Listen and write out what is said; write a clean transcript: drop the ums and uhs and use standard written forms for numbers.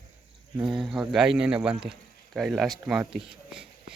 ને હવે ગાયને એને બાંધે, ગાય લાસ્ટમાં હતી.